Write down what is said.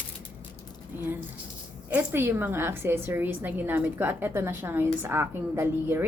Ayan. Ito yung mga accessories na ginamit ko at ito na siya ngayon sa aking daliri.